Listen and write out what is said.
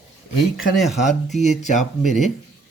এইখানে হাত দিয়ে চাপ মেরে।